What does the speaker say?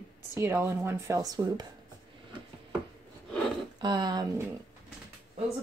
See it all in one fell swoop. Those